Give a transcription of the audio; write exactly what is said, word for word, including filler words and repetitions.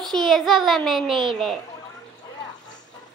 She is eliminated.